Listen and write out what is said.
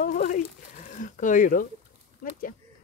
かわいい。かわいいやろ。まるちゃん。